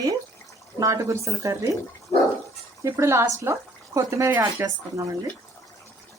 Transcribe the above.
నాటు గురిసెల కర్రీ. ఇప్పుడు లాస్ట్లో కొత్తిమీర యాడ్ చేసుకుందామండి.